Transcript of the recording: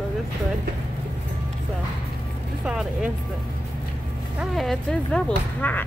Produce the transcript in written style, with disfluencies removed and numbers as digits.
This way. So this all the instant. I had this, that was hot.